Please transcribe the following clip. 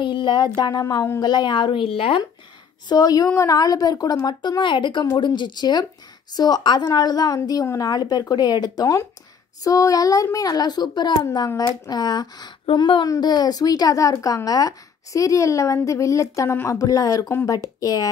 இல்லை, தனம் அவங்கெல்லாம் யாரும் இல்லை. ஸோ இவங்க 4 பேர் கூட மட்டும்தான் எடுக்க முடிஞ்சிச்சு. ஸோ அதனால தான் வந்து இவங்க 4 பேர் கூட எடுத்தோம். ஸோ எல்லாருமே நல்லா சூப்பராக இருந்தாங்க. ரொம்ப வந்து ஸ்வீட்டாக தான் இருக்காங்க. சீரியலில் வந்து வில்லத்தனம் அப்படிலாம் இருக்கும். பட்.